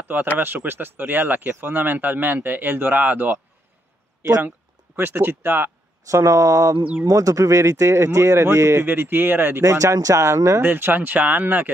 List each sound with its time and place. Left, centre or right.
0.4 s speech: right
4.9 s speech: right
6.0 s speech: right
8.8 s speech: right
9.6 s speech: right
10.6 s speech: right